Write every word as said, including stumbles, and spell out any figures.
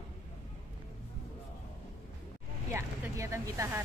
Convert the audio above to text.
Ya, kegiatan kita hari